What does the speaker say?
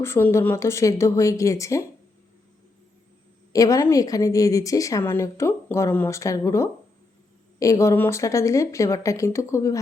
সুন্দর মতো সেদ্ধ হয়ে গিয়েছে। এবার আমি এখানে দিয়ে দিচ্ছি সামান্য একটু গরম মশলার গুঁড়ো। এই গরম মশলাটা দিলে ফ্লেভারটা কিন্তু খুবই